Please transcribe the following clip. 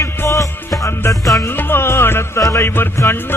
அந்த தன்மான தலைவர் கண்ண.